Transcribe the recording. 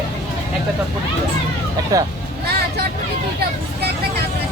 একটা চটপটি দিবেন। একটা? না, চটপটি দুইটা, ফুচকা একটা, কাঁকড়া।